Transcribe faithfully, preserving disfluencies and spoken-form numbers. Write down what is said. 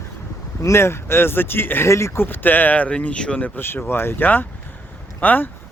Не е, за ті гелікоптери нічого не прошивають, а? А?